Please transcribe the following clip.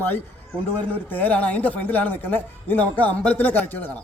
കൊണ്ടുവരുന്ന ഒരു തേരാണ്. അതിന്റെ ഫ്രണ്ടിലാണ് നിൽക്കുന്നത്. ഇനി നമുക്ക് അമ്പലത്തിലെ കാഴ്ചകൾ കാണാം.